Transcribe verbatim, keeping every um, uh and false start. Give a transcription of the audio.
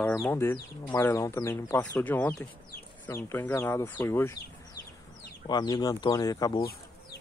O irmão dele, o amarelão também não passou de ontem. Se eu não estou enganado, foi hoje. O amigo Antônio aí acabou.